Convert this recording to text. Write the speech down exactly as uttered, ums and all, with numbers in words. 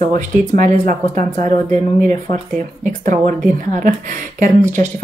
Să o știți, mai ales la Constanța are o denumire foarte extraordinară. Chiar îmi zicea Ștefan.